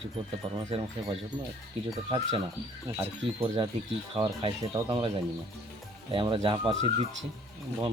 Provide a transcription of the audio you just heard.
কিছু করতে পারবো না সেরকম সেবা যত্ন, কিছু তো খাচ্ছে না। আর কী প্রজাতি কী খাবার খায় সেটাও তো আমরা জানি না, তাই আমরা যা পারছি দিচ্ছি।